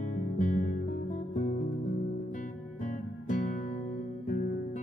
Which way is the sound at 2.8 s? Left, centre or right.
Left.